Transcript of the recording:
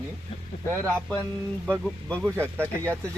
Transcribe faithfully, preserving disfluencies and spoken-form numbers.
तर आपण बघू बघू शकता की याचं.